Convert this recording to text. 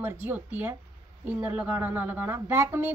मर्जी होती है इनर लगाना ना लगाना। बैक में।